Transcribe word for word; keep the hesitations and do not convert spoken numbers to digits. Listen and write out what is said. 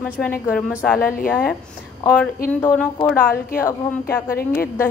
मैंने गरम मसाला लिया है। और इन दोनों को डाल के अब हम क्या करेंगे, दही।